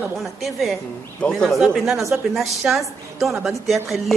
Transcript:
Bango na TV, mais nazwa mpena chance ntongo na bandi théâtre.